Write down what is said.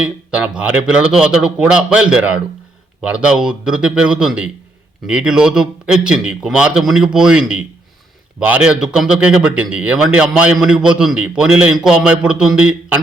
తన భార్య పిల్లలతో అతడు కూడా బయలుదేరాడు. వరద ఉధృతి పెరుగుతుంది. నీటి లోతు హెచ్చింది. కుమార్తె మునిగిపోయింది. భార్య దుఃఖంతో కేకపెట్టింది, ఏమండి, అమ్మాయి మునిగిపోతుంది, పోనీలే ఇంకో అమ్మాయి పుడుతుంది.